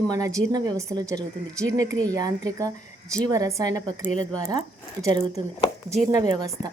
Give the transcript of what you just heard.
మన జీర్ణ వ్యవస్థలో జరుగుతుంది. జీర్ణక్రియ యాంత్రిక, జీవ రసాయన ప్రక్రియల ద్వారా జరుగుతుంది. జీర్ణ వ్యవస్థ.